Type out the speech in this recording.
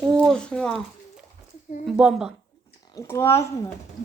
Вкусно. Бомба. Класно.